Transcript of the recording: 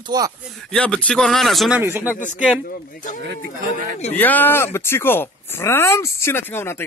Toa. Ia bitchiko anga na·songna mesokna gita siken. Ia bitchiko France-china chinga on·atenga.